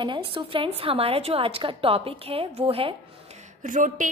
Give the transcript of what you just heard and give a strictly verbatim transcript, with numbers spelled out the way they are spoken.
So friends, हमारा जो आज का टॉपिक है वो है रोटे।